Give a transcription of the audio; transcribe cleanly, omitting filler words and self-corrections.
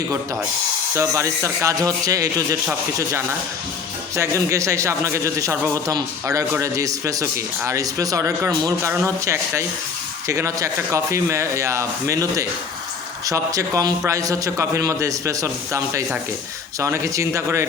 করতে হয়। তো বারিস্তার কাজ হচ্ছে A to Z সব কিছু জানা। তো একজন গেস্ট এসে আপনাকে যদি সর্বপ্রথম অর্ডার করে যে এসপ্রেসো কি, আর এসপ্রেসো অর্ডার করার মূল কারণ হচ্ছে একটাই, সেখানে হচ্ছে একটা কফি মেনুতে সবচেয়ে কম প্রাইস হচ্ছে কফির মধ্যে এসপ্রেসোর দামটাই থাকে। সো অনেকে চিন্তা করে।